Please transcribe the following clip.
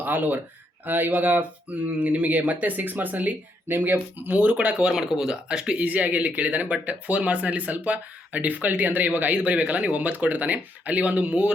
All over. ಇವಾಗ ನಿಮಗೆ ಮತ್ತೆ 6 ಮಾರ್ಕ್ಸ್ನಲ್ಲಿ ನಿಮಗೆ ಮೂರು ಕೂಡ ಕವರ್ ಮಾಡ್ಕೋಬೋದು, ಅಷ್ಟು ಈಸಿಯಾಗಿ ಅಲ್ಲಿ ಕೇಳಿದ್ದಾನೆ. ಬಟ್ 4 ಮಾರ್ಕ್ಸ್ನಲ್ಲಿ ಸ್ವಲ್ಪ ಡಿಫಿಕಲ್ಟಿ. ಅಂದರೆ ಇವಾಗ ಐದು ಬರೀಬೇಕಲ್ಲ ನೀವು, ಒಂಬತ್ತು ಕೊಟ್ಟಿರ್ತಾನೆ. ಅಲ್ಲಿ ಒಂದು ಮೂರು.